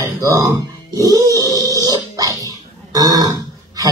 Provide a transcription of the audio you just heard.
말고 이빠이.